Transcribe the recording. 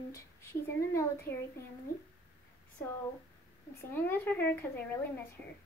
She's in the military family, so I'm singing this for her because I really miss her.